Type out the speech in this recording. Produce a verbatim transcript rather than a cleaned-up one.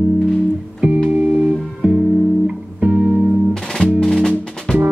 (no speech)